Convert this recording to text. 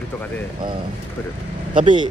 とかで来る。Tapi.